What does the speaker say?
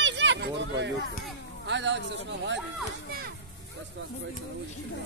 Borba ljuta. Ajde, Aleksa, još malo, ajde, izdrži. Sad vas trojica da uđete.